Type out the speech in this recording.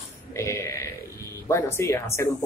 Y bueno, sí, hacer un